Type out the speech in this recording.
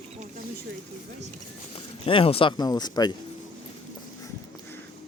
О, там ще якісь, бачиш? Гусак на велосипеді.